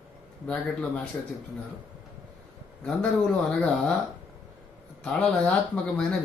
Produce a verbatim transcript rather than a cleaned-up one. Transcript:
బ్రాకెట్లో మాస్టర్ గారు చెప్తున్నారు. గంధర్వులు అనగా తాళలయాత్మకమైన.